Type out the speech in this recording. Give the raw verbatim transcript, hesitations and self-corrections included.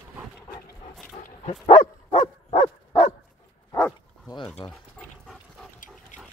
Whatever.